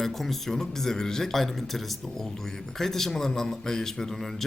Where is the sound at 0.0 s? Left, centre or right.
Centre.